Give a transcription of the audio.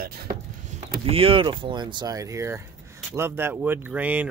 Beautiful inside here. Love that wood grain.